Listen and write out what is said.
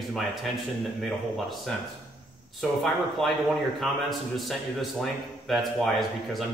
To my attention that made a whole lot of sense. So if I replied to one of your comments and just sent you this link, that's why, is because I'm